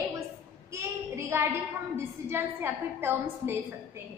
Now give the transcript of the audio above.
उसके रिगार्डिंग हम डिसीजंस या फिर टर्म्स ले सकते हैं।